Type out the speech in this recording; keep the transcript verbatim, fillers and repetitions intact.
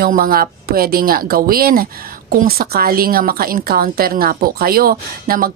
Mga pwede nga gawin kung sakali nga maka-encounter nga po kayo na mag